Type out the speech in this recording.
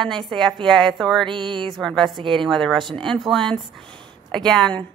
They say FBI authorities were investigating whether Russian influence. Again,